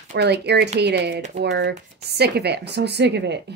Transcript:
Or like irritated or sick of it. I'm so sick of it.